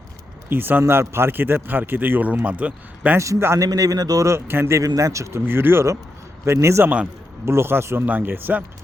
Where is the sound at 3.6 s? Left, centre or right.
Right.